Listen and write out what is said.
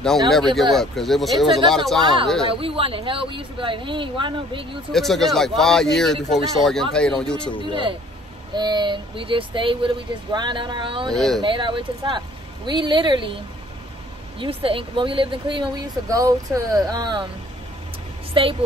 Don't never give up, because it was a lot of time. Yeah. Like, we wanted help. We used to be like, hey, why no big YouTubers? It took us like 5 years before we started getting paid on YouTube. Bro. And we just stayed with it. We just grind on our own and made our way to the top. We literally used to, when we lived in Cleveland, we used to go to Staples.